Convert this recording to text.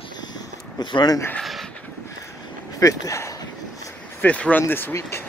With running. Fifth run this week.